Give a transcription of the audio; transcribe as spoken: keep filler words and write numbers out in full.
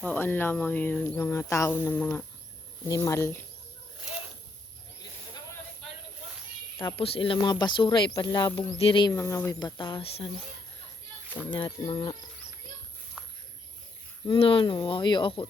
Pawaan lamang yung mga tao ng mga animal. Tapos ilang mga basura ipanlabog diri, mga way batasan. Kanyat mga no no ayo ako.